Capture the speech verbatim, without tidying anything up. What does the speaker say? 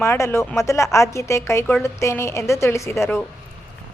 ಮಾಡಲು ಮೊದಲ ಆದ್ಯತೆ ಕೈಗೊಳ್ಳುತ್ತೇನೆ ಎಂದು ತಿಳಿಸಿದರು.